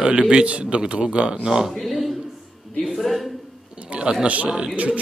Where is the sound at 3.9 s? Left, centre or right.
Right.